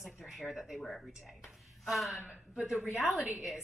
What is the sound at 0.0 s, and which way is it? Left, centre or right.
Speech, centre.